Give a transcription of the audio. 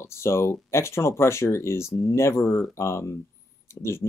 So external pressure is never, there's